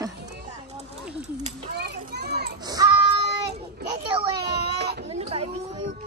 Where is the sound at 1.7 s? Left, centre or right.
Right.